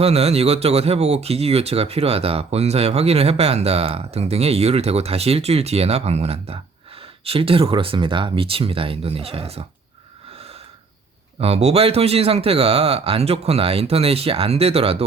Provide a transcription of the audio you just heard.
이것저것 해보고 기기 교체가 필요하다. 본사에 확인을 해봐야 한다. 등등의 이유를 대고 다시 일주일 뒤에나 방문한다. 실제로 그렇습니다. 미칩니다. 인도네시아에서. 모바일 통신 상태가 안 좋거나 인터넷이 안 되더라도